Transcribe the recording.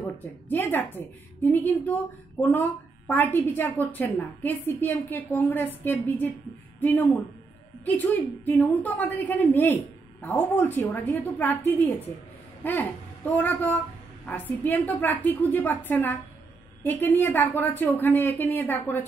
করছেন, যে যাচ্ছে তিনি কিন্তু কোনো পার্টি বিচার করছেন না, কে সিপিএম, কে কংগ্রেস, কে বিজেপি, তৃণমূল, কিছুই। তৃণমূল তো আমাদের এখানে নেই, তাও বলছি ওরা যেহেতু প্রার্থী দিয়েছে, হ্যাঁ, তো ওরা তো, আর সিপিএম তো প্রার্থী খুঁজে পাচ্ছে না, একে নিয়ে দাঁড় করাচ্ছে ওখানে, একে নিয়ে দাঁড় করাচ্ছে।